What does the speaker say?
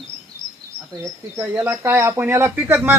आता हे पीक याला काय आपण याला पिकच.